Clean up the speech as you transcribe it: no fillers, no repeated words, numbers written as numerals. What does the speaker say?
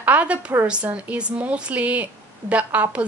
Other person is mostly the opposite.